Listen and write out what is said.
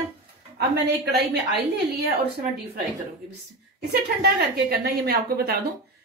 अब मैंने एक कढ़ाई में ऑयल ले लिया है और उसे मैं डीप फ्राई करूंगी। इसे ठंडा करके करना, ये मैं आपको बता दूं।